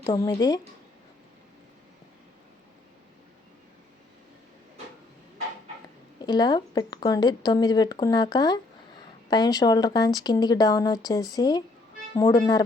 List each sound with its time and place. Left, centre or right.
0.0 s speech: centre
6.2 s speech: centre